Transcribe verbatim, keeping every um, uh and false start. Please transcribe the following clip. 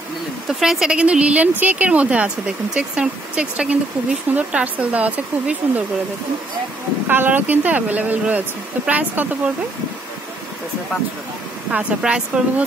তো ফ্রেন্ডস, এটা কিন্তু লিলেন চেকের মধ্যে আছে। দেখুন চেকস চেকসটা কিন্তু খুবই সুন্দর, টার্সেল দেওয়া আছে খুবই সুন্দর করে। দেখুন কালারও কিন্তু অ্যাভেলেবেল রয়েছে। তো প্রাইস কত পড়বে? আচ্ছা, প্রাইস পড়বে।